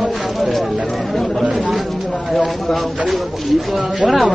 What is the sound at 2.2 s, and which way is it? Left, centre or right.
Speech, centre.